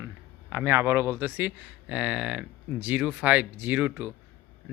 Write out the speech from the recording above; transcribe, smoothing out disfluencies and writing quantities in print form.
আমি আবারও বলতেছি, 0502।